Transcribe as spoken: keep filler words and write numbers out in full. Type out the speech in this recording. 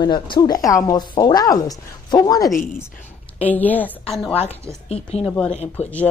Went up too. They almost four dollars for one of these. And yes, I know I can just eat peanut butter and put jelly.